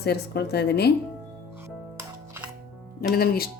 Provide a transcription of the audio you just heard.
ಸೇರಿಸ್ಕೊಳ್ತಾ ಇದ್ದೀನಿ. ನೋಡಿ, ನಮ್ಗೆ ಇಷ್ಟ.